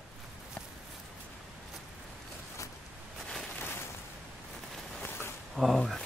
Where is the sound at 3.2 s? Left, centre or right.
Centre.